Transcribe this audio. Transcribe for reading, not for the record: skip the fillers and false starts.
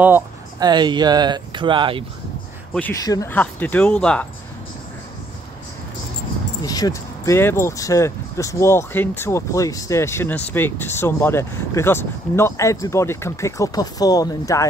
A crime, which you shouldn't have to do that. You should be able to just walk into a police station and speak to somebody, because not everybody can pick up a phone and dial.